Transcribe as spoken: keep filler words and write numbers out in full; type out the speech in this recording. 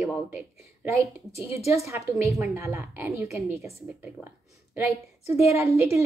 About it, right? You just have to make mandala and you can make a symmetric one, right? So there are little.